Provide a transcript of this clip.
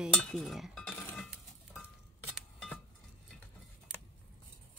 一点。